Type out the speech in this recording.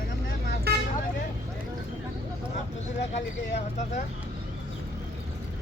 খালি।